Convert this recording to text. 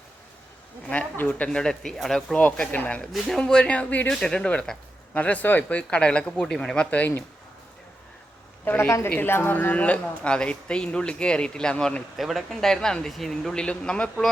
അങ്ങനെ ജൂട്ടന്റെ അവിടെ എത്തി. അവിടെ ക്ലോക്കൊക്കെ ഉണ്ടായിരുന്നു. ഇതിനു മുമ്പ് ഞാൻ വീഡിയോ ഇട്ടിട്ടുണ്ട് ഇവിടുത്തെ. നല്ല രസമാണ്. ഇപ്പോൾ ഈ കടകളൊക്കെ പൂട്ടി, മണി 10 കഴിഞ്ഞു. ഇവിടെ കണ്ടിട്ടില്ല എന്ന് ഫുള്ള്. അതെ, ഇത്ത ഇതിന്റെ ഉള്ളിൽ കയറിയിട്ടില്ല എന്ന് പറഞ്ഞു. ഇത്ത ഇവിടെ ഒക്കെ ഉണ്ടായിരുന്നതാണ്. പക്ഷേ ഇതിന്റെ ഉള്ളിലും നമ്മളെപ്പോഴും.